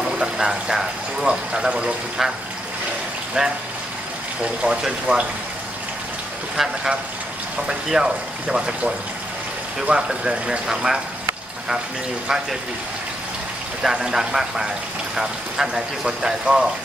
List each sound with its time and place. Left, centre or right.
0.2 s speech: centre
3.4 s speech: centre
4.6 s speech: right
6.5 s speech: centre
13.8 s speech: centre